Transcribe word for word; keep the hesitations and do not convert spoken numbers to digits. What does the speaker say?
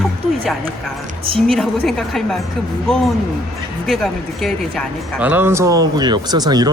척도이지 않을까. 짐이라고 생각할 만큼 무거운 무게감을 느껴야 되지 않을까. 아나운서국의 역사상 이런.